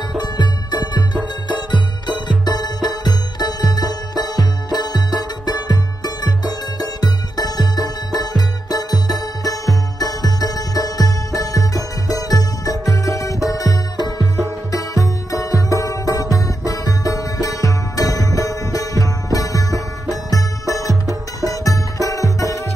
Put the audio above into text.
(no speech)